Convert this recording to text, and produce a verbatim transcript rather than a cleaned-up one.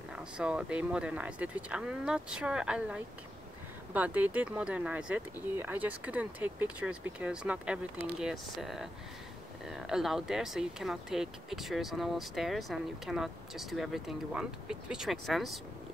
Now, so they modernized it, which I'm not sure I like, but they did modernize it. You, I just couldn't take pictures because not everything is uh, uh, allowed there, so you cannot take pictures on all stairs and you cannot just do everything you want, which, which makes sense.